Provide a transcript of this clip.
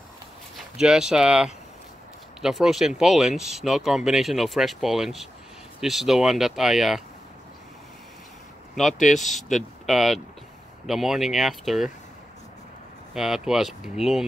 Just the frozen pollens, no combination of fresh pollens. This is the one that I noticed the morning after it was bloomed.